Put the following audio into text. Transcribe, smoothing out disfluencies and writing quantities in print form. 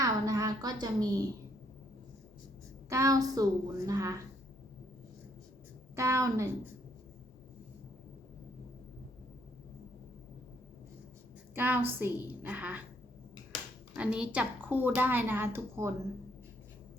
นะคะก็จะมี 90 นะคะ 91 94 นะคะ อันนี้จับคู่ได้นะคะทุกคน